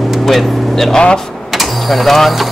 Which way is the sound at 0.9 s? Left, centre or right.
Centre.